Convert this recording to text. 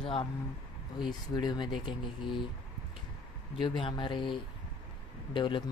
हम इस वीडियो में देखेंगे कि जो भी हमारे डेवलपमेंट।